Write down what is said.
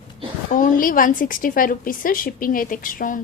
Only ₹165, shipping అయితే extra.